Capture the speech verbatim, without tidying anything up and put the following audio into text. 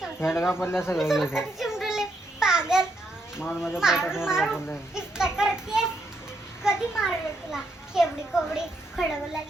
हेंडगा पडल्या सगळं घेते. कधी चिमटले पागल. मान माझ्या पोटात हेंडगा मारून मारून पडल्या. पिस्ता करते. कधी मारले तुला? खेबडी कोबडी खडवला.